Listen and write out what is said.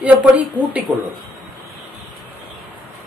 எப்படி கூட்டிக் கொள்வது?